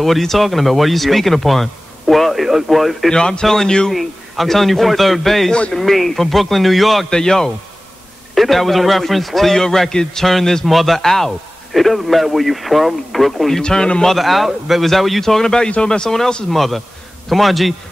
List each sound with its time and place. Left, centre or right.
0.0 s speech: centre
3.1 s a man's voice: centre
3.9 s speech: centre
7.1 s a man's voice: centre
8.4 s a man's voice: centre
13.6 s a man's voice: left
14.0 s speech: centre
16.4 s speech: centre